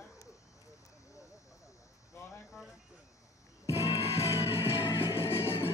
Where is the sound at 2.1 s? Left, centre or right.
Left.